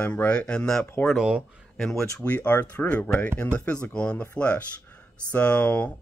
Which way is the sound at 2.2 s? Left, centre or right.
Left.